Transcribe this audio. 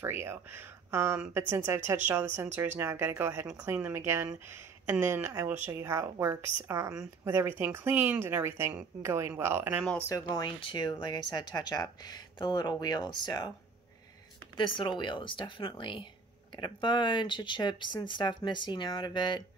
For you. But since I've touched all the sensors now, I've got to go ahead and clean them again, and then I will show you how it works with everything cleaned and everything going well. And I'm also going to, like I said, touch up the little wheel. So this little wheel is definitely got a bunch of chips and stuff missing out of it.